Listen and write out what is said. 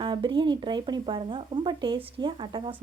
Biryani try பண்ணி பாருங்கள், ரொம்ப டேஸ்டியாக அட்டகாசம்.